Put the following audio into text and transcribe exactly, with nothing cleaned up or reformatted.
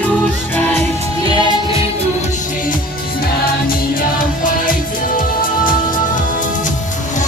День грядущий знаниям пойдет.